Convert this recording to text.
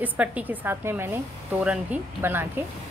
इस पट्टी के साथ में मैंने तोरण भी बना के